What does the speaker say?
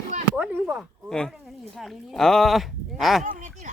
โอ้ลิงบ่โอ้ลิงนี่ค่ะนี่ เอาอ่ะ